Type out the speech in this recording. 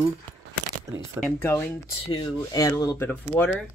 Let me flip. I'm going to add a little bit of water.